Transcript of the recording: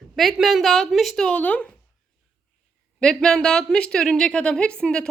Batman dağıtmıştı oğlum. Batman dağıtmıştı, örümcek adam hepsini de.